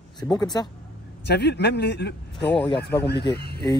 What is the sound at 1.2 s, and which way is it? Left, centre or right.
Speech, left.